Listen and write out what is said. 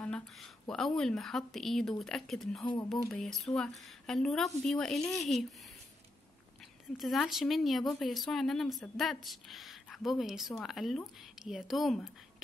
وأول ما حط ايده واتأكد ان هو بابا يسوع قال له ربي وإلهي، متزعلش مني يا بابا يسوع ان أنا مصدقتش. راح بابا يسوع قال له يا توما.